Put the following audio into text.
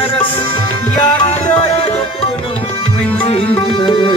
یار درٛاے دوٚپنم ؤنۍ زِ۔